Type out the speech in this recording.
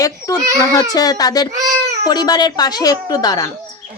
একটু হচ্ছে তাদের পরিবারের পাশে একটু দাঁড়ান।